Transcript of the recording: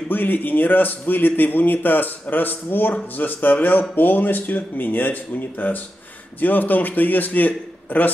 Были и не раз вылитый в унитаз раствор заставлял полностью менять унитаз. Дело в том, что если